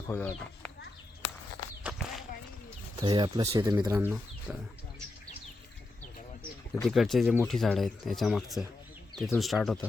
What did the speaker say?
दाखवतो आता. तर हे आपलं शेत आहे मित्रांनो. तर तिकडचे जे मोठी झाडं आहेत, याच्या मागचं तिथून स्टार्ट होतं.